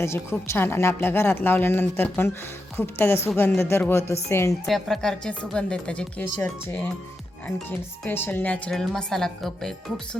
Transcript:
त्याचे खूप छान आणि आपल्या घरात लावल्यानंतर पण खूप त्याचा सुगंध दरवळतो, सेंट. त्या प्रकारचे सुगंध आहेत त्याचे, केशरचे, आणखी स्पेशल नॅचरल मसाला कप आहे, खूप सुंदर.